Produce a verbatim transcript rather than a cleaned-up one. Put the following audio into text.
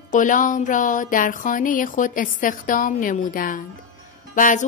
غلام را در خانه خود استخدام نمودند و از.